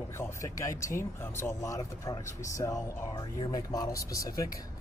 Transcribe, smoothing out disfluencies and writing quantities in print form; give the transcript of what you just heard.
What we call a fit guide team. So a lot of the products we sell are year, make, model specific.